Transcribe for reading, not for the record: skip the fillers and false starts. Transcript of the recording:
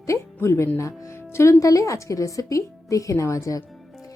ভুলবেন না। চলুন তাহলে আজকের রেসিপি দেখে নেওয়া যাক।